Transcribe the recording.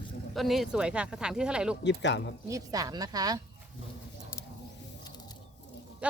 ต้นนี้สวยค่ะกระถางที่เท่าไหร่ลูก 23ครับ 23นะคะ